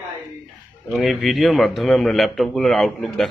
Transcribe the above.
এবং এই ভিডিওর মাধ্যমে আমরা ল্যাপটপগুলোর আউটলুক।